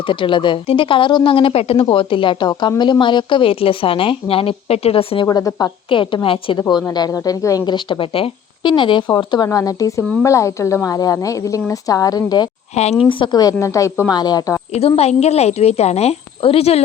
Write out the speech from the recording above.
എടുത്തിട്ടുള്ളത്. ഇതിന്റെ കളറൊന്നും അങ്ങനെ പെട്ടെന്ന് പോകത്തില്ല കേട്ടോ. കമ്മലും മാലയും ഒക്കെ വെയിറ്റ്ലെസ് ആണ്. ഞാൻ ഇപ്പിട്ട ഡ്രസ്സിനെ കൂടെ അത് പക്കയായിട്ട് മാച്ച് ചെയ്ത് പോകുന്നുണ്ടായിരുന്നു കേട്ടോ. എനിക്ക് ഭയങ്കര ഇഷ്ടപ്പെട്ടേ. പിന്നെ അതേ ഫോർത്ത് വൺ വന്നിട്ട് ഈ സിമ്പിൾ ആയിട്ടുള്ള മാലയാണ്. ഇതിലിങ്ങനെ സ്റ്റാറിന്റെ ഹാങ്ങിങ്സ് ഒക്കെ വരുന്ന ടൈപ്പ് മാലയാട്ടോ. ഇതും ഭയങ്കര ലൈറ്റ് വെയിറ്റ് ആണ്. ഒരു.